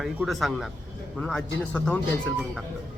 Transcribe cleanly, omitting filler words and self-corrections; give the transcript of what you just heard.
कुठं सांगणार, म्हणून आजीने स्वतःहून कॅन्सल करून टाकलं.